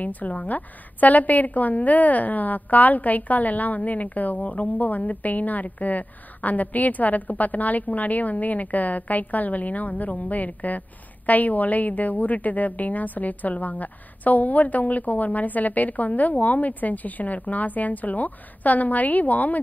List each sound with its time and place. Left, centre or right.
0.0 s a woman's voice: left